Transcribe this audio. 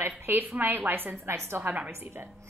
I've paid for my license and I still have not received it.